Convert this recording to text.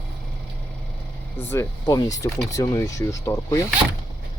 З повністю функціонуючою шторкою.